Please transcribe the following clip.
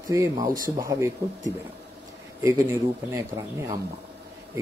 මව් ස්වභාවයකුත් තිබෙනවා. ඒක නිරූපණය කරන්නේ අම්මා.